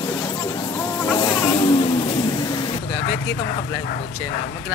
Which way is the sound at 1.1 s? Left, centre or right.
Centre.